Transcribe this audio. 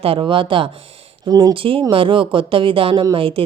తర్వాత నుంచి మరో కొత్త విధానం అయితే.